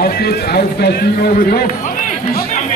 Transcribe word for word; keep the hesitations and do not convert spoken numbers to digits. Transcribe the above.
Auf geht's, auf das Ding oben drauf.